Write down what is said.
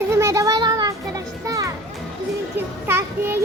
Merhabalar arkadaşlar. Bugün tatile.